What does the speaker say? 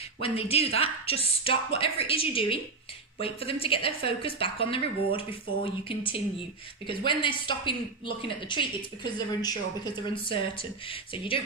When they do that, just stop whatever it is you're doing. Wait for them to get their focus back on the reward before you continue. Because when they're stopping looking at the treat, it's because they're unsure, because they're uncertain. So you don't